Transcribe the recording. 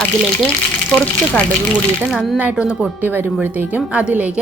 അതിലേക്ക് കുറച്ച് കടുകും കൂടിയിട്ട് നന്നായിട്ടൊന്ന് പൊട്ടി വരുമ്പോഴത്തേക്കും അതിലേക്ക്